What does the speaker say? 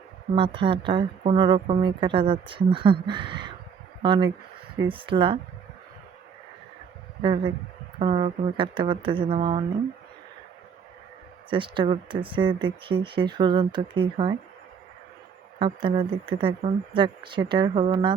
মাথাটা কোনো রকমই কাটা যাচ্ছে না, অনেক পিছলা, কোনো রকমই কাটতে পারতেছে না মামনি। চেষ্টা করতেছে, দেখি শেষ পর্যন্ত কি হয়। আপনারা দেখতে থাকুন। যাক, সেটার হলো না।